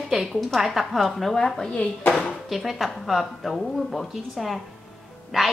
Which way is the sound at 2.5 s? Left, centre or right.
Centre.